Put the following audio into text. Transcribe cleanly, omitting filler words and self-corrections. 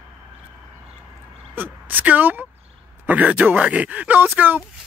Scoob? I'm gonna do it, Waggy. No, Scoob!